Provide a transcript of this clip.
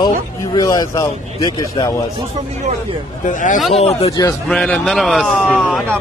You realize how dickish that was. Who's from New York here? The asshole that just ran and none of us. I got.